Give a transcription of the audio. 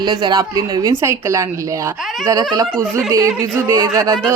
जरा आपली नवीन सायकल आणल्या, जरा त्याला पुजू दे, बिजू दे जरा.